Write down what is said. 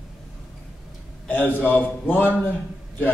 As of 1 January.